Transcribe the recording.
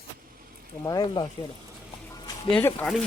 મને એમ લાગશે. બેસો કાઢી.